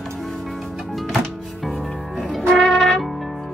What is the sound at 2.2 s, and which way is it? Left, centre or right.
Music, centre.